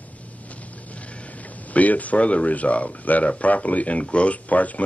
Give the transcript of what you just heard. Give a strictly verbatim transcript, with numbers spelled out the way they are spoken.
Be it further resolved that a properly engrossed parchment